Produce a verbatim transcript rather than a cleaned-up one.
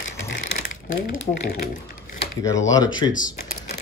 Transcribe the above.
You got a lot of treats.